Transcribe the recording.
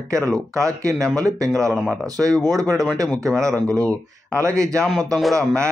కక్కెరలు, కాకి, నెమలి, పింగళాలు అనమాట. సో ఇవి ఓడిపోయినటువంటి ముఖ్యమైన రంగులు. అలాగే ఈ జామ్ మొత్తం కూడా.